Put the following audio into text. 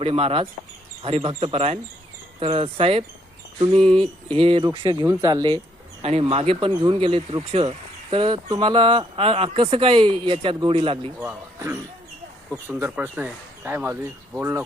महाराज हरिभक्तपरायण. तर साहेब, तुम्ही हे वृक्ष घेऊन चालले आणि मागे पण घेऊन गेलेत वृक्ष, तर तुम्हाला कसं काय याच्यात गोडी लागली? वा वा, खूप सुंदर प्रश्न आहे. काय माधवी, बोलणं.